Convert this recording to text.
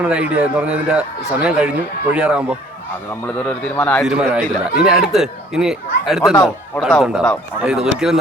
Idea എന്ന് പറഞ്ഞാൽ ഇതിന്റെ സമയം കഴിഞ്ഞു, കൊഴിയാറാകുമ്പോ. അത് നമ്മളിതുവരെ ഒരു തീരുമാനമായിട്ടില്ല. തീരുമാനമായിട്ടില്ല. ഇനി അടുത്തുണ്ടാവും. ഉണ്ടാവും. ഇത് ഒരിക്കലും.